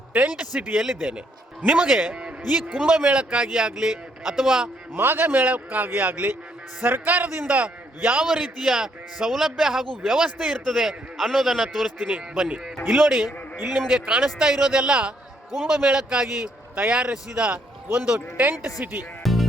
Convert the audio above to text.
Tent ಸಿಟಿಯಲ್ಲಿದ್ದೇನೆ. ನಿಮಗೆ ಈ ಕುಂಭಮೇಳಕ್ಕಾಗಿ ಆಗಲಿ ಅಥವಾ ಮಾಘಮೇಳಕ್ಕಾಗಿ ಆಗಲಿ ಸರ್ಕಾರದಿಂದ ಯಾವ ರೀತಿಯ ಸೌಲಭ್ಯ ಹಾಗೂ ವ್ಯವಸ್ಥೆ ಇರ್ತದೆ ಅನ್ನೋದನ್ನು ತೋರಿಸ್ತೀನಿ, ಬನ್ನಿ. ಇಲ್ಲಿ ನೋಡಿ, ಇಲ್ಲಿ ನಿಮಗೆ ಕಾಣಿಸ್ತಾ ಇರೋದೆಲ್ಲ ಕುಂಭಮೇಳಕ್ಕಾಗಿ ತಯಾರಿಸಿದ ಒಂದು ಟೆಂಟ್ ಸಿಟಿ.